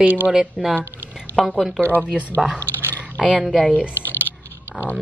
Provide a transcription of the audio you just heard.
Favorite na pang-contour, obvious ba? Ayan, guys.